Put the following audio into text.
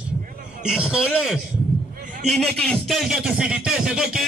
Οι σχολές είναι κλειστές για τους φοιτητές εδώ και